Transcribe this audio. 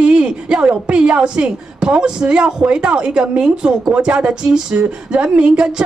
益，要有必要性，同时要回到一个民主国家的基石，人民跟政。